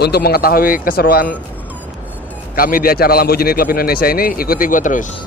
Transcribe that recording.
Untuk mengetahui keseruan kami di acara Lamborghini Club Indonesia ini, ikuti gue terus.